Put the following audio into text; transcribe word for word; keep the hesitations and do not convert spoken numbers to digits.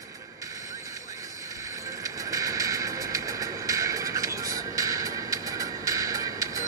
Nice place. That was close.